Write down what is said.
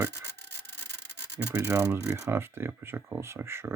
Yapacağımız bir harf de yapacak olsak şöyle.